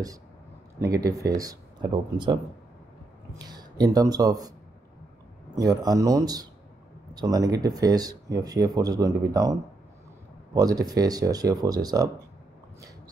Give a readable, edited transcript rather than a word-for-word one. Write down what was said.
Negative face that opens up. In terms of your unknowns, so in the negative face your shear force is going to be down, positive face your shear force is up.